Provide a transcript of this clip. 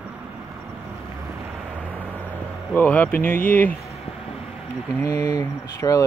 Well, Happy New Year. You can hear Australia.